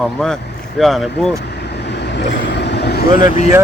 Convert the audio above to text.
Mı? Yani bu böyle bir yer.